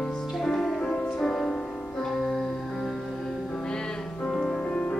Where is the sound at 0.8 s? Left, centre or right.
Centre.